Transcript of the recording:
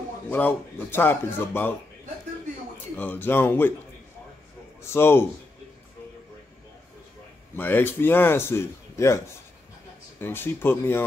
What the topic's about, John Wick. So, my ex-fiance, yes, and she put me on.